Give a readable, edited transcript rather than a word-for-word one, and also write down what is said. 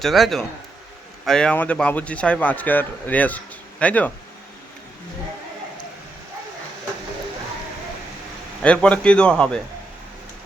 তাই তো? এই আমাদের বাবুর্চি সাহেব আজকের রেস্ট, তাই তো? এরপরে কী দেওয়া হবে?